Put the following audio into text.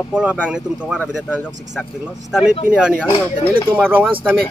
Apor abang nelitum tovar avedet pen ajok siksak piklo. Sitame pini arni ang ke nelitum arong an sitame.